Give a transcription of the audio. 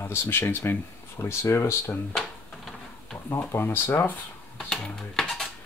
This machine's been fully serviced and whatnot by myself. So.